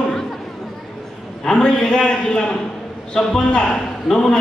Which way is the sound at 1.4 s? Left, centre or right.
Centre.